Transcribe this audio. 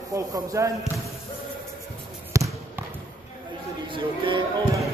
Ball comes in. Nice and easy, okay? All right.